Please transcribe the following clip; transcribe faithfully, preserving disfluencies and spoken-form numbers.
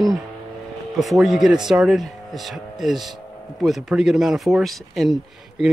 Before you get it started is, is with a pretty good amount of force, and you're gonna